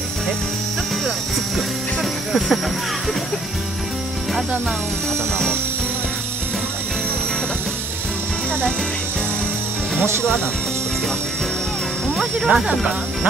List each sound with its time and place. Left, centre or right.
2.0 s music: centre
12.4 s speech: centre